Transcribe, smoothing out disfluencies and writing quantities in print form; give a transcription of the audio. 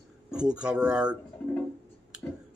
Cool cover art.